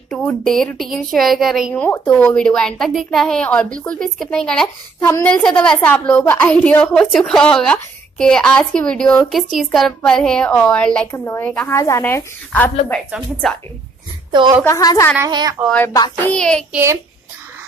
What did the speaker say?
To day routine share कर रही हूँ, तो वीडियो एंड तक देखना है और बिल्कुल भी स्किप नहीं करना है। थंबनेल से तो वैसे आप लोगों को आइडिया हो चुका होगा कि आज की वीडियो किस चीज़ का पर है और लाइक हम लोगों ने कहाँ जाना है। आप लोग बैठ जाओ, मैं जा रही हूँ। तो कहाँ जाना है और बाकी ये कि।